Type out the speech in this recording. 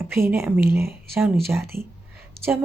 အဖေနဲ့အမေလည်းရောက်နေကြသည်။ကျမ။